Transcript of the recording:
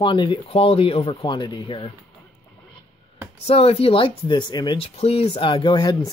Quality over quantity here. So if you liked this image, please go ahead and